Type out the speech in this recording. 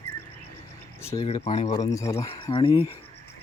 सगळीकडे पाणी भरून झालं आणि.